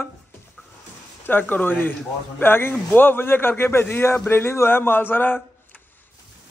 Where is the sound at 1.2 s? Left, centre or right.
Left.